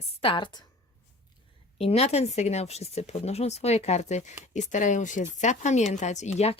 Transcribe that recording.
Start. I na ten sygnał wszyscy podnoszą swoje karty i starają się zapamiętać, jak.